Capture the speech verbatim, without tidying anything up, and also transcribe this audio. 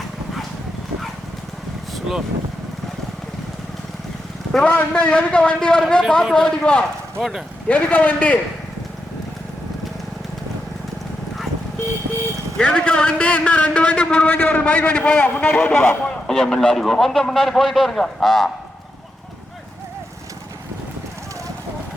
Slow. Siva, இன்னும் எதுக்கு வண்டி வருது பார்த்து ஓட்டிக்குவா. போட்டேன். எதுக்கு வண்டி, எதுக்கு வண்டி? இன்னும் ரெண்டு வண்டி மூணு வண்டி வருது. மைக் வண்டி போயா முன்னாடி. போட்டுப்பா, கொஞ்சம் முன்னாடி போ. கொஞ்சம் முன்னாடி போயிட்டே இருங்க. ஆ.